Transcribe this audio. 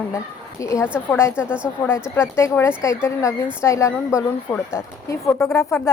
भांडण की ह्याचं फोडायचं, तसं फोडायचं. प्रत्येक वेळेस काहीतरी नवीन स्टाईल आणून बलून फोडतात. ही फोटोग्राफर.